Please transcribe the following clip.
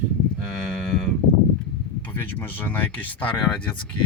Powiedzmy, że na jakiś stary radziecki.